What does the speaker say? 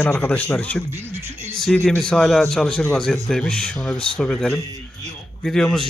Arkadaşlar için. CD'miz hala çalışır vaziyetteymiş. Ona bir stop edelim. Videomuz.